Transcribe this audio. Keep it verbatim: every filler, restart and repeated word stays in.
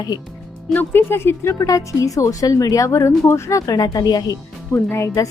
आहे. नुकतीच या चित्रपटाची सोशल मीडियावरून घोषणा करण्यात आली आहे. पुन्हा एकदा.